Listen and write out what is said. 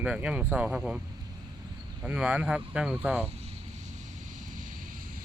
แรกยามมื้อเช้าครับผม หวานๆครับยามมื้อเช้า